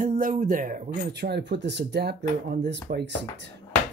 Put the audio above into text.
Hello there. We're going to try to put this adapter on this bike seat.